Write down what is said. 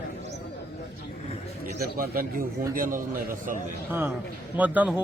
हे तर पाच आणखी होऊन देणार नाही, रस्ता चालू आहे. हां, मतदान हो.